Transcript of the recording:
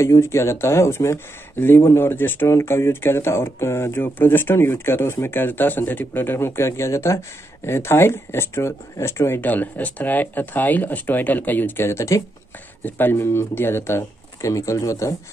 Use किया जाता है उसमें लीवोनॉर्जेस्ट्रॉन का यूज किया जाता है, और जो प्रोजेस्टेरोन यूज किया जाता है उसमें क्या जाता है, सिंथेटिक प्रोडक्ट में क्या किया जाता है, एथाइल एस्ट्रोइडल का यूज किया जाता है, ठीक। इस पाइल में दिया जाता है केमिकल जो होता है।